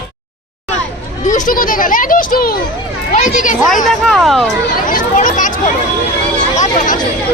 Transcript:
দুষ্টু কোথায় গেল? দুষ্টু ওইদিকে ভয় দেখাও। করো, কাজ করো, কাজ করো, কাজ করো।